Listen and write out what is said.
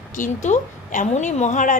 কিন্তু এমনই মহারানী।